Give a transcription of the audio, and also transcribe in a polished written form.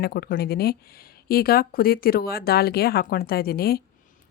ಕೊಟ್ಕೊಂಡಿದ್ದೀನಿ. ಈಗ ಕುದೀತಿರುವ ದಾಲ್ಗೆ ಹಾಕ್ಕೊಳ್ತಾ ಇದ್ದೀನಿ.